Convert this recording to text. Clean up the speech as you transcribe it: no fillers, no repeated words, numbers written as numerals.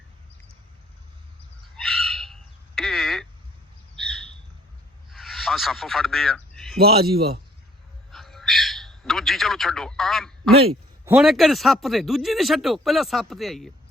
ایہہ آ سپ پھڑدے آ۔ واہ جی واہ۔ دوجی چلو چھڈو آ۔ نہیں، ہن اک سپ تے، دوجی نہیں چھڈو، پہلاں سپ تے آئیے۔